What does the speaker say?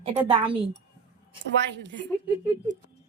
এটা দামি। ওয়াইন।